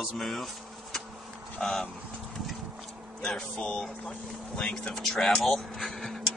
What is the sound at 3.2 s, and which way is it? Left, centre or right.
Speech, centre.